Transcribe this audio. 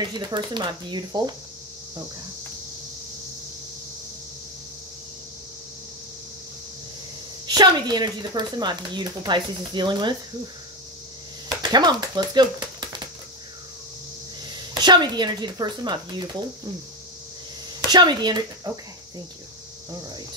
Energy of the person, my beautiful. Okay. Show me the energy of the person my beautiful Pisces is dealing with. Oof. Come on, let's go. Show me the energy of the person, my beautiful. Show me the energy. Okay, thank you. All right.